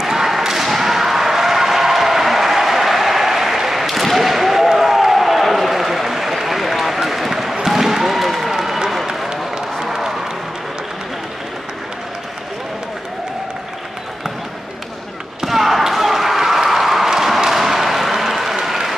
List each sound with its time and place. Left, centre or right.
0.0 s basketball bounce: centre
9.3 s a sound: centre
15.4 s slam: centre